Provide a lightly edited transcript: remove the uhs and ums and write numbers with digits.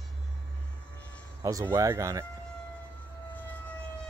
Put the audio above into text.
How's the wag on it?